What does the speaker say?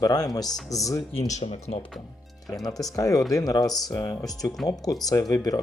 Розбираємось з іншими кнопками. Натискаю один раз ось цю кнопку, це вибір.